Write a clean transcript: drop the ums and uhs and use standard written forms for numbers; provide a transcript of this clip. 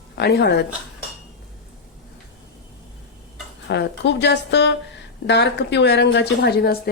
आणि हळद. हळद खूप जास्त डार्क पिवळ्या रंगाची भाजी नसते.